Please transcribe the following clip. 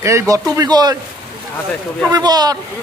এই টুপি কই? টুপি পর।